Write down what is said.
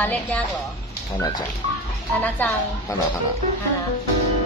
เรียกยากเหรอ ฮานาจัง ฮานะจัง ฮานะฮานะ ฮานะ。